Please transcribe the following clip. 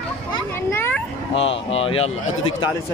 هنا. يلا حط إيدك، تعالي.